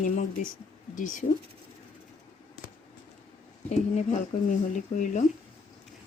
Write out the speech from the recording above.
নিমখ দিছোঁ। এইখিনি ভালকৈ মিহলি কৰি ল'ম।